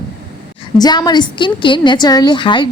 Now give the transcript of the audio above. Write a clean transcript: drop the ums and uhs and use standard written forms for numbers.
যা আমার স্কিনকে ন্যাচারালি।